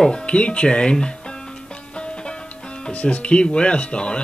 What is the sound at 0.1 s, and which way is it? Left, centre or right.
Speech, left.